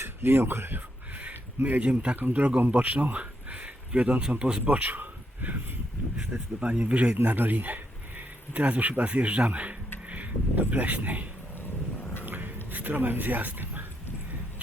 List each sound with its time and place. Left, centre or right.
0.0 s speech: right
1.8 s speech: right
2.1 s a man's voice: right; by 4.6 s centre
4.6 s speech: right
6.1 s speech: right
7.3 s a man's voice: right
12.2 s a sound: right